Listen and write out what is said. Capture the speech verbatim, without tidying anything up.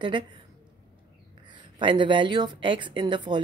है। Find the value of x in the following.